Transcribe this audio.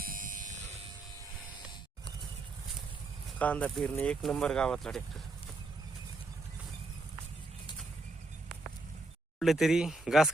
कांदा पेरणी एक नंबर गावातला ट्रॅक्टर. कुठले तरी घास.